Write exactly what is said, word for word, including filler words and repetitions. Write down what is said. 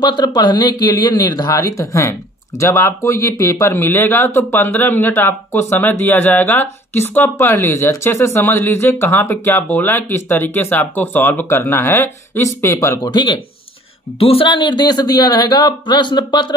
पत्र पढ़ने के लिए निर्धारित हैं। जब आपको ये पेपर मिलेगा तो पंद्रह मिनट आपको समय दिया जाएगा कि इसको आप पढ़ लीजिए, अच्छे से समझ लीजिए कहाँ पे क्या बोला है, किस तरीके से आपको सॉल्व करना है इस पेपर को, ठीक है। दूसरा निर्देश दिया रहेगा, प्रश्न पत्र।